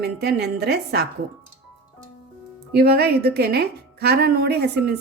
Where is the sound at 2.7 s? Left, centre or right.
Right.